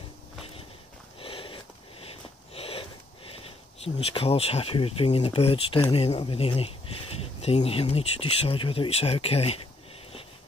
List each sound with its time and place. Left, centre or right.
1.2 s sniff: left
5.8 s speech: left